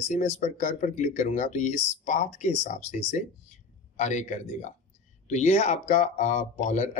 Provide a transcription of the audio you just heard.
जैसे मैं इस पर कर्व पर क्लिक करूंगा तो ये इस पाथ के हिसाब से इसे अरे कर देगा। तो ये है आपका पॉलर।